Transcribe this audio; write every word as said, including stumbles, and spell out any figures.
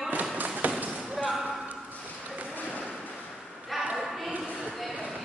That opening.